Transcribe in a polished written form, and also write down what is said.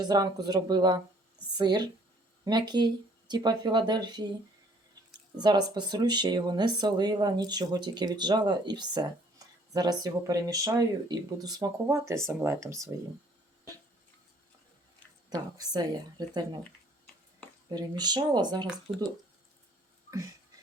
Зранку зробила сир м'який, типа Філадельфії. Зараз посолю, ще його не солила, нічого, тільки віджала і все. Зараз його перемішаю і буду смакувати з омлетом своїм. Так, все я ретельно перемішала. Зараз буду.